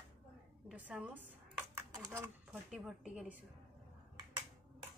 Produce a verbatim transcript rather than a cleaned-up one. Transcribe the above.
দুচামুচ একদম ভৰ্তি ভৰ্তিকৈ দিছোঁ।